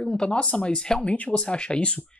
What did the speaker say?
Pergunta: nossa, mas realmente você acha isso?